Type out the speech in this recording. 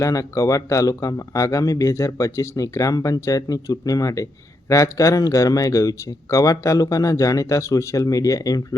જિલ્લાના કવાંટ તાલુકામાં આગામી 2025ની ગ્રામ પંચાયતની ચૂંટણી માટે રાજકારણ ગરમાઈ ગયું છે. કવાંટ તાલુકાના જાણીતા સોશિયલ મીડિયા.